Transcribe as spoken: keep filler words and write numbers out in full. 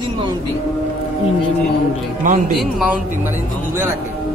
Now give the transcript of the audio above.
Mounting. Engine mounting. Mounting. Mounting মানে engine ঝুলে রাখে।